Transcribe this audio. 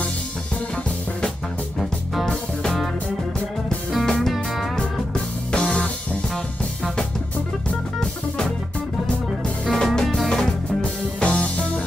(no speech)